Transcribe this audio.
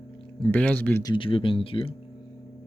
Beyaz bir civcive benziyor.